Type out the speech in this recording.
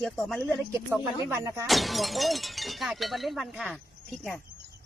เกี่ยวต่อมาเรื่อยๆแล้วเก็บ2 วันเว้นวันนะคะหมวกโอ้ยค่ะเก็บวันเว้นวันค่ะพริกค่ะ